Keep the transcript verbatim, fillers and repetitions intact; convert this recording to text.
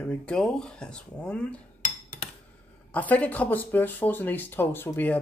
Here we go, that's one. I think a couple of spoonfuls in these toasts will be a